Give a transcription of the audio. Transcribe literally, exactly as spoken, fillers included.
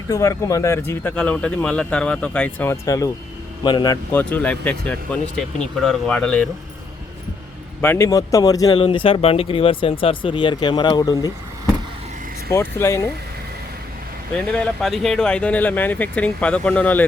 Two వరకు మన దగ్గర జీవితకాలం ఉంటుంది. మళ్ళీ తర్వాత ఒక ఐదు సంవత్సరాలు మనం నడుపుకోవచ్చు. లైఫ్ ట్యాక్స్ కట్టుకొని. స్టెప్ని ఇప్పటివరకు వాడలేరు. బండి మొత్తం ఒరిజినల్ ఉంది సార్. బండికి reverse sensors, rear camera కూడా ఉంది. స్పోర్ట్స్ లైను, రెండు వేల పదిహేడు ఐదో నెల మ్యానుఫ్యాక్చరింగ్, పదకొండో నెల.